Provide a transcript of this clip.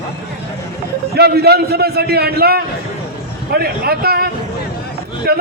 या विधानसभेसाठी आणला आणि आता त्यांना.